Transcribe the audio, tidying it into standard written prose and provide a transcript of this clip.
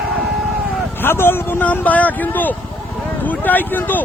হাদল বনাম বায়া কিন্তু দুইটাই কিন্তু।